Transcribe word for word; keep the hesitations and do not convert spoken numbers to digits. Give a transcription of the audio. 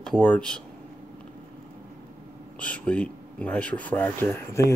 Ports. Sweet. Nice refractor. I think.